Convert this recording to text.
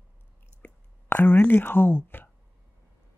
I really hope.